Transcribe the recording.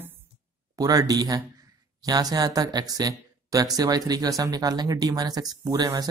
पूरा डी है, यहाँ से यहाँ तक एक्स है, तो x A by 3 का हम निकाल लेंगे D minus x पूरे में से।